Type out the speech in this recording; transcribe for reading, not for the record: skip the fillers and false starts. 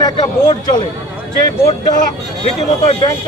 একটা বোর্ড চলে, যে বোর্ডটা রীতিমতো ব্যাংক।